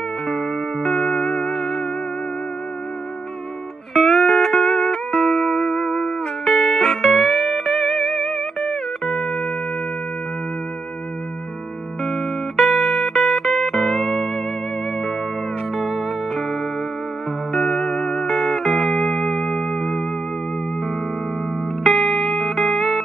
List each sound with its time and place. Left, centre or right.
0.7 s music: left
3.9 s music: centre
6.4 s music: centre
12.0 s music: centre
15.7 s music: centre
17.6 s music: left
18.4 s music: centre
19.1 s music: left
21.8 s music: centre